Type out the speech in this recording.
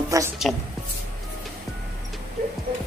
Question.